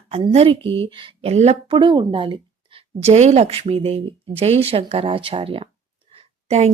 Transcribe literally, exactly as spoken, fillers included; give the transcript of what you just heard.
అందరికీ ఎల్లప్పుడూ ఉండాలి. జై లక్ష్మీదేవి, జై శంకరాచార్య. Thank.